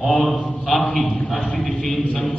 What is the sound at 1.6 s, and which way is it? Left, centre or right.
Speech, centre.